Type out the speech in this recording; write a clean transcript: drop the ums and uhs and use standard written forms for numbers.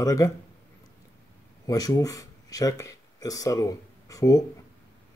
درجة وأشوف شكل الصالون فوق.